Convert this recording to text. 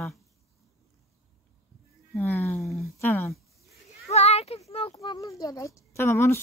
Ha, tamam. Bu arkasını okumamız gerek. Tamam, onu.